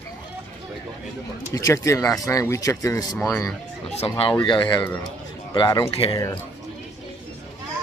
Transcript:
He checked in last night. We checked in this morning. Somehow we got ahead of them. But I don't care.